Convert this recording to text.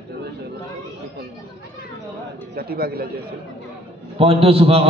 জাতি বাঘিলা যে আছিল। Point to Subhakar.